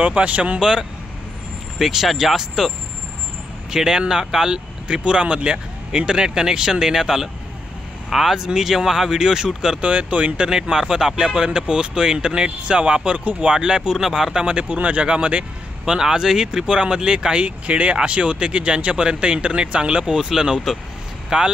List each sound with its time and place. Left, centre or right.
0.0 s speech: right
0.6 s speech: centre
3.7 s speech: centre
9.8 s speech: right
14.7 s speech: right
15.8 s speech: centre